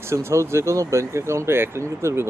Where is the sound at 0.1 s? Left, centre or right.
Right.